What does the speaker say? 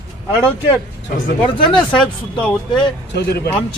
Advocate Parjane साहेब सुद्धा होते. आमचे.